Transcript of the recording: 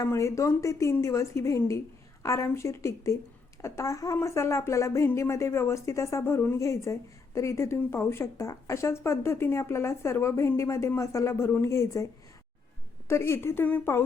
त्यामुळे 2 ते 3 दिवस ही भेंडी आरामशीर टिकते. आता हा मसाला आपल्याला भेंडीमध्ये व्यवस्थित असा भरून घ्यायचा आहे. तर इथे तुम्ही पाहू शकता, अशाच पद्धतीने आपल्याला सर्व भेंडीमध्ये मसाला भरून घ्यायचा आहे. तर इथे तुम्ही पाहू.